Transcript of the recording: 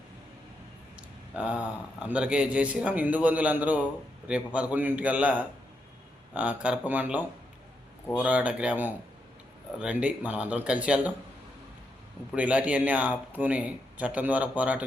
అందరికీ జై శ్రీరామ్. హిందూ బంధువులందరూ రేపు 11:00కల్లా కరప మండలం కోరాడ గ్రామం రండి, మనం అందరం కలిసి వెళ్దాం. ఇప్పుడు ఇలాంటివన్నీ ఆపుకుని చట్టం ద్వారా పోరాటం.